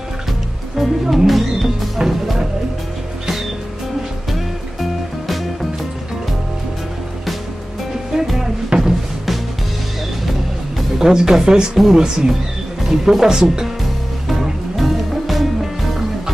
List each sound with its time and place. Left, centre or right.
0.7 s speech: centre
2.0 s music: centre
8.1 s music: centre
11.0 s speech: centre
11.7 s speech: centre
14.8 s music: centre